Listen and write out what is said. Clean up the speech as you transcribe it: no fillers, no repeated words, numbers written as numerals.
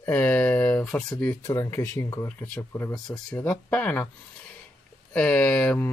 Forse addirittura anche 5 perché c'è pure questo che si vede appena.